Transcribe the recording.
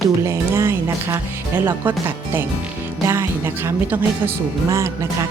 ดูแลง่ายนะคะ แล้วเราก็ตัดแต่งได้นะคะ ไม่ต้องให้เขาสูงมากนะคะ